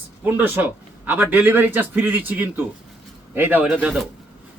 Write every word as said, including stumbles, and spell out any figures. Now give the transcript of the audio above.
পনেরোশো, আবার delivery charge free দিচ্ছি কিন্তু। এই দাও, এটা দিয়ে দাও।